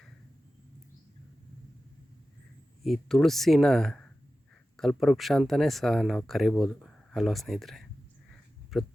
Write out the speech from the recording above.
ಈ ತುಳಸಿನ ಕಲ್ಪವೃಕ್ಷ ಅಂತಲೇ ಸಹ ನಾವು ಕರಿಬೋದು ಅಲ್ವಾ ಸ್ನೇಹಿತರೆ.